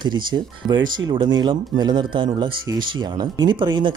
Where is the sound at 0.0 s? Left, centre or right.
Centre.